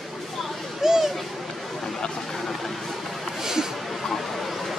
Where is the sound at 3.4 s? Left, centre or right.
Centre.